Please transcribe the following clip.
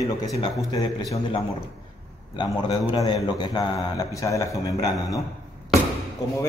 Lo que es el ajuste de presión de la mordedura de lo que es la pisada de la geomembrana, ¿no? Como